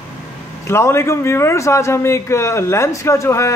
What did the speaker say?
अस्सलाम वालेकुम व्यूअर्स, आज हम एक लेंस का जो है।